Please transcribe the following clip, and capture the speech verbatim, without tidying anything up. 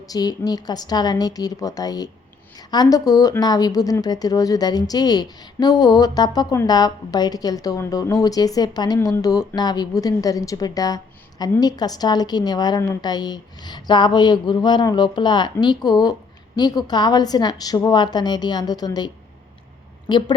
వచ్చి నీ కష్టాలన్నీ తీరిపోతాయి. అందుకు నా విభూతిని ప్రతిరోజు ధరించి నువ్వు తప్పకుండా బయటికి వెళ్తూ ఉండు. నువ్వు చేసే పని ముందు నా విభూతిని ధరించు బిడ్డ. అన్ని కష్టాలకి నివారణ ఉంటాయి. రాబోయే గురువారం లోపల నీకు నీకు కావలసిన శుభవార్త అనేది అందుతుంది. ఎప్పుడు.